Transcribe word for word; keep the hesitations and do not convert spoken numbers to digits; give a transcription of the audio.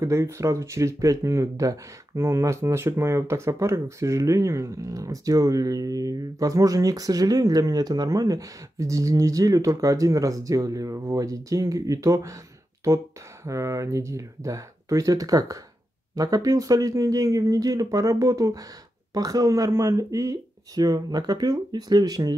Дают сразу через пять минут, да. Но на, насчет моего таксопарка, к сожалению, сделали, возможно, не к сожалению, для меня это нормально, в неделю только один раз сделали выводить деньги, и то тот э, неделю, да. То есть это как? Накопил солидные деньги в неделю, поработал, пахал нормально и все, накопил, и в следующей неделе.